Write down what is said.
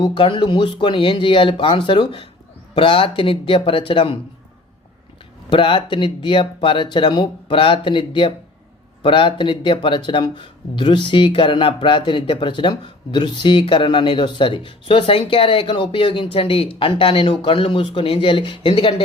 కళ్ళు మూసుకొని ఏం చేయాలి? ఆన్సరు ప్రాతినిధ్యపరచడం, ప్రాతినిధ్యపరచడము, ప్రాతినిధ్యపరచడం, దృశ్యీకరణ, ప్రాతినిధ్యపరచడం, దృశ్యీకరణ అనేది వస్తుంది. సో సంఖ్యారేఖను ఉపయోగించండి అంటా నేను కళ్ళు మూసుకొని ఏం చేయాలి? ఎందుకంటే